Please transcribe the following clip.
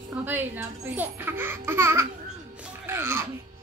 Okay, lapit.